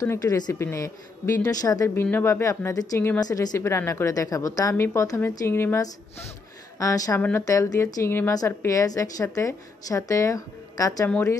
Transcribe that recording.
নতুন একটি রেসিপি নিয়ে ভিন্ন স্বাদের ভিন্নভাবে আপনাদের চিংড়ি মাছের রেসিপি রান্না করে দেখাবো। তা আমি প্রথমে চিংড়ি মাছ সামান্য তেল দিয়ে চিংড়ি মাছ আর পেঁয়াজ একসাথে, সাথে কাঁচামরিচ।